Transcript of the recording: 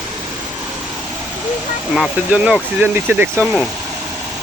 মাছের জন্য অক্সিজেন দিচ্ছে, দেখছো আম্মু?